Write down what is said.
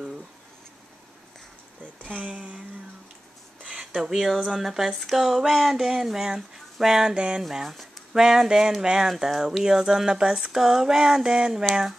The town. The wheels on the bus go round and round, round and round, round and round. The wheels on the bus go round and round.